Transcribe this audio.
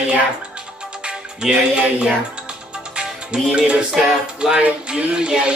Yeah. Yeah, yeah, yeah. We need a staff like you, yeah.